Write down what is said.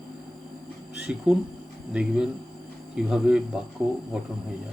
শিখুন, দেখবেন কীভাবে বাক্য গঠন হয়ে যায়।